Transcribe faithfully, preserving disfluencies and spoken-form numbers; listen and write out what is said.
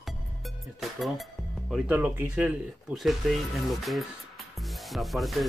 Está todo. Ahorita lo que hice, puse tape en lo que es la parte.